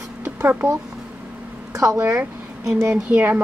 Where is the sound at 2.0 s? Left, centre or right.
Right.